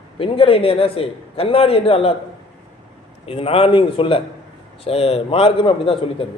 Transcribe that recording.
பெண்களை என்ன செய் கண்ணாடி என்று அல்லாஹ், இது நான் நீங்கள் சொல்ல மார்க்கமே அப்படி தான் சொல்லித்தருது.